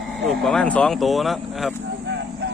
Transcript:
ลูกประมาณ2ตัวเนาะนะครับ